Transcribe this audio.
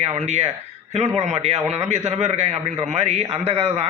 வண்டியை ஹெல்மெட் போட மாட்டியா, உன்னை நம்பி எத்தனை பேர் இருக்காங்க அப்படின்ற மாதிரி அந்த கதை தான்.